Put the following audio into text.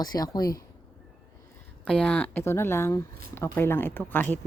Kasi ako eh. Kaya ito na lang, okay lang ito kahit.